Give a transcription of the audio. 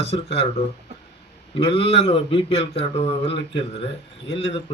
ಹಸಿರು ಕಾರ್ಡು ಇವೆಲ್ಲನೂ, BPL card ಅವೆಲ್ಲ ಕೇಳಿದ್ರೆ ಎಲ್ಲಿಂದ?